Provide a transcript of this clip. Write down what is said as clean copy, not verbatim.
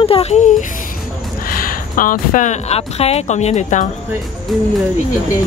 On arrive. Enfin, après combien de temps? Une heure.